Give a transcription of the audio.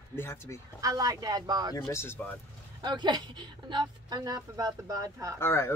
You have to be. I like dad bod. You're Mrs. Bod. Okay, enough about the bod talk. All right.